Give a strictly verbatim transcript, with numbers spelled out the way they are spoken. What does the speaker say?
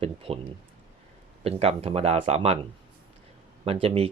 เป็นผล เป็นกรรมธรรมดาสามัญ มันจะมี